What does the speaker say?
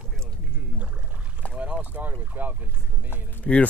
Well, it all started with trout fishing for me. And then Beautiful.